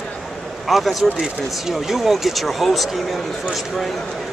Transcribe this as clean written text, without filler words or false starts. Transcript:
Offense or defense, you know, you won't get your whole scheme in the first spring.